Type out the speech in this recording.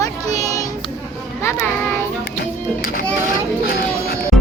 Watching. Bye bye.